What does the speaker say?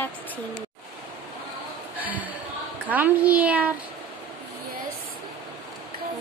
Come here. Yes.